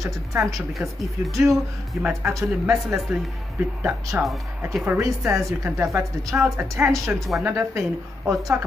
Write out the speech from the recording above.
To the tantrum, because if you do, you might actually mercilessly beat that child. Okay, for instance, you can divert the child's attention to another thing or talk.